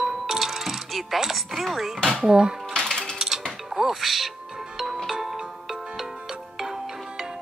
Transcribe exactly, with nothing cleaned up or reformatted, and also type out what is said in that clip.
Деталь стрелы. О. Ковш.